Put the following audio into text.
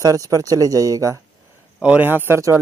Search पर चले जाइएगा और यहाँ सर्च वाले।